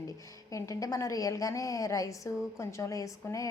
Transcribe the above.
ఏంటంటే మనం రియల్గానే రైసు కొంచెంలో వేసుకుని.